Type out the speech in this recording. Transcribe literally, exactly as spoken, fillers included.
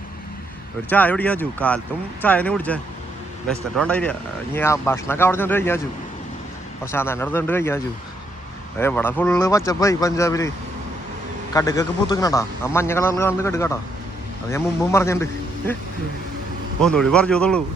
ഒരു ചായ കുടിക്കാൻ വെച്ചു. കാലത്തും ചായനെ കുടിച്ചേ, വിശന്നിട്ടുണ്ടായില്ല. ഇനി ആ ഭക്ഷണമൊക്കെ അവിടെ ചെന്നിട്ട് കഴിക്കാൻ വെച്ചു. പ്രശാന്ത് അടുത്ത് കൊണ്ട് കഴിക്കാൻ വെച്ചു. ഇവിടെ ഫുള്ള് പച്ചപ്പായി പഞ്ചാബില്. കടുക്കൊക്കെ പൂത്തിക്കണട്ടാ. ആ മഞ്ഞ കളറിൽ കാണുന്നത് കടുക്കാട്ടാ. അത് ഞാൻ മുമ്പും പറഞ്ഞിട്ടുണ്ട്, ഒന്നുകൂടി പറഞ്ഞു.